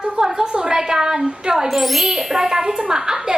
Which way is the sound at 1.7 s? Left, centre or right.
Centre.